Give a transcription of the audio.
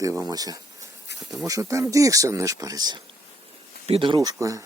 Дивимося. Тому що там Діксон нишпориться. Під грушкою.